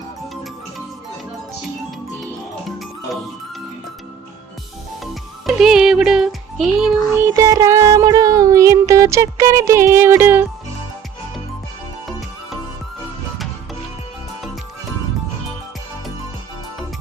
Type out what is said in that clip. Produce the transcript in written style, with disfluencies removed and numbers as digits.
దేవుడు ఏను రాముడు ఎంతో చక్కని దేవుడు.